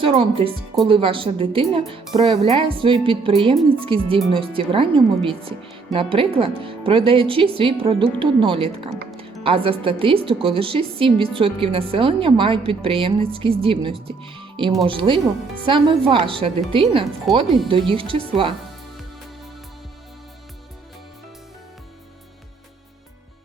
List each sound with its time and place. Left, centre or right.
0.0 s a woman's voice: right
17.3 s speech: centre
17.7 s a woman's voice: centre